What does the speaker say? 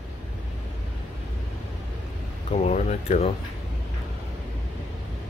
Como ven, ahí quedó.